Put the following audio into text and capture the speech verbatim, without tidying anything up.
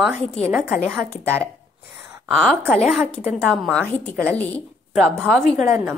ಮಾಹಿತಿಯನ್ನ ಕಲೆ ಹಾಕಿದ್ದಾರೆ. ಆ ಕಲೆ ಹಾಕಿದಂತಹ ಮಾಹಿತಿಗಳಲ್ಲಿ ಪ್ರಭಾವಿಗಳ.